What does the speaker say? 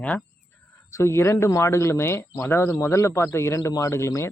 So இரண்டு மாடுகளுமே, அதாவது முதல்ல பார்த்த இரண்டு மாடுகளுமே.